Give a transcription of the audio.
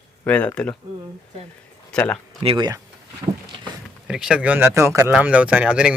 वेळ जातलो. चल. चला निघूया. रिक्षात घेऊन जातो, कारण लांब जाऊचं आणि अजून एक.